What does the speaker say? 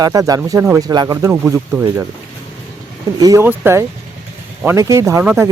চারাটা জার্মিনেশন হবে সেটা লাগানোর জন্য উপযুক্ত হয়ে যাবে। কিন্তু এই অবস্থায় অনেকেই ধারণা থাকে।